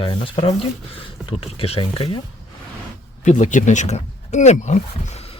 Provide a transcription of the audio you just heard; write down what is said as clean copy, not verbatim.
Насправді. Тут кишенька є. Підлокітничка нема.